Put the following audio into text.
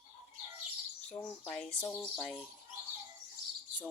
ส่งไปส่งไป